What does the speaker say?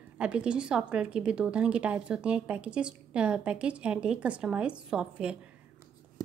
Application software की भी दो तरह की टाइप्स होती हैं, एक पैकेज एंड एक कस्टमाइज सॉफ्टवेयर।